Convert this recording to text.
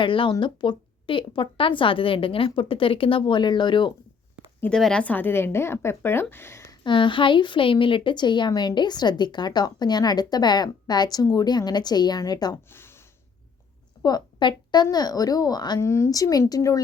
വെള്ളം ഒന്ന് പൊട്ടാൻ സാധ്യതയുണ്ട്. ഇങ്ങനെ പൊട്ടിത്തെറിക്കുന്ന പോലുള്ളൊരു ഇത് വരാൻ സാധ്യതയുണ്ട്. അപ്പോൾ എപ്പോഴും ഹൈ ഫ്ലെയിമിലിട്ട് ചെയ്യാൻ വേണ്ടി ശ്രദ്ധിക്കുക കേട്ടോ. അപ്പോൾ ഞാൻ അടുത്ത ബാച്ചും കൂടി അങ്ങനെ ചെയ്യാണ് കേട്ടോ. അപ്പോൾ പെട്ടെന്ന് ഒരു 5 മിനിറ്റിന്റെ ഉള്ളിൽ.